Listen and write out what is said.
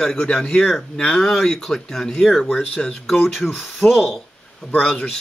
Got to go down here. Now you click down here where it says go to full browser.